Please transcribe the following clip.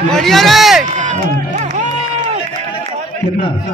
बढ़िया रे। कितना?